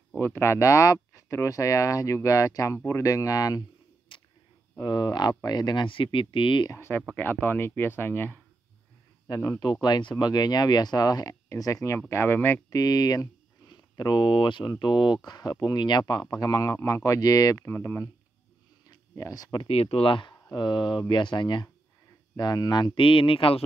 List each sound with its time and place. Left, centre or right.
0.2 s speech: left
4.1 s a sound: left
4.7 s speech: left
6.7 s speech: left
9.3 s speech: left
9.6 s speech: left
12.4 s speech: left
12.6 s speech: left
15.2 s speech: left
15.6 s speech: left
17.6 s speech: left
18.9 s a sound: left
19.6 s speech: left
22.4 s speech: left